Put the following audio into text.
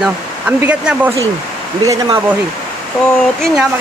No? Ang bigat niya, bossing. Ang bigat niya, mga bossing. So, yun nga.